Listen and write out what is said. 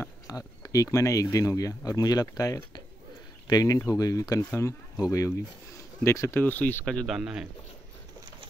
1 महीना 1 दिन हो गया और मुझे लगता है प्रेग्नेंट हो गई होगी, कंफर्म हो गई होगी। देख सकते हो दोस्तों इसका जो दाना है।